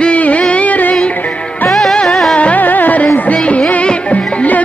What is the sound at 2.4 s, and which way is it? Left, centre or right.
Music, left.